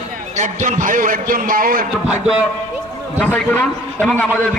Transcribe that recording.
একজন ভাইও একজন মাও একটা ভাগ্য যাচাই করুন এবং আমাদের।